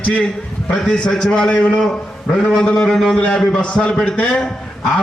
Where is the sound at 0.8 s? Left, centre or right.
Centre.